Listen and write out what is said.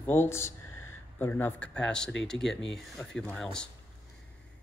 Volts, but enough capacity to get me a few miles.